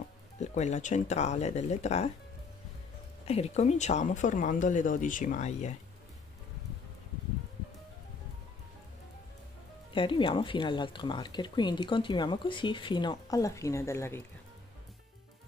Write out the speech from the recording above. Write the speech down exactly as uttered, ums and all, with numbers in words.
Quella centrale delle tre e ricominciamo formando le dodici maglie e arriviamo fino all'altro marker. Quindi continuiamo così fino alla fine della riga.